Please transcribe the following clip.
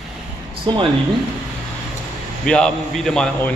So, meine Lieben, wir haben wieder mal